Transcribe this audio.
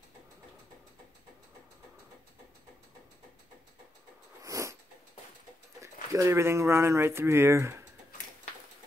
Got everything running right through here.